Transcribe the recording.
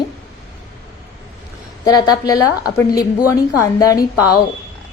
तर आता आपल्याला आपण लिंबू आणि कांदा आणि पाव.